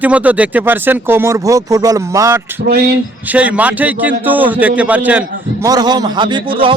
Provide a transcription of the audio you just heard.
ইতিমধ্যে দেখতে পারছেন কোমরভোগ ফুটবল মাঠ, সেই মাঠেই কিন্তু দেখতে পাচ্ছেন মরহুম হাবিবুর রহমান।